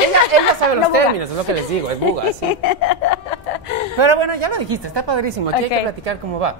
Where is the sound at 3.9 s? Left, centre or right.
Right.